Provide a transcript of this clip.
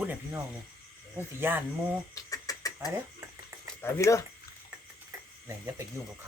เนี่ยพี่น้องเนี่ยมันสิย่านหมู ไปเด้อ ไปพี่เด้อ เนี่ยอย่าไปยุ่งกับเขา